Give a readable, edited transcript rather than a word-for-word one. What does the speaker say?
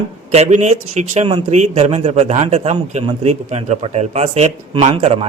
Cabinet શિક્ષણ મંત્રી ધર્મેન્દ્ર પ્રધાન તથા મુખ્યમંત્રી ભૂપેન્દ્ર પટેલ પાસે માંગ કરવામાં.